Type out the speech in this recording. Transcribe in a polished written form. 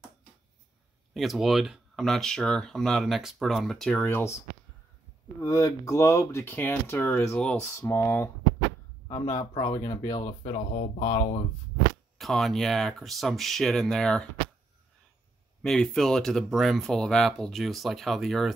I think it's wood. I'm not sure. I'm not an expert on materials. The globe decanter is a little small. I'm not probably going to be able to fit a whole bottle of cognac or some shit in there. Maybe fill it to the brim full of apple juice, like how the Earth